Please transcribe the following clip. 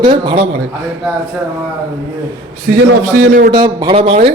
ভাড়া বাড়ে। আর এটা আছে আমার ইয়ে সিজন অফ সিজনে ওটা ভাড়া বাড়ে।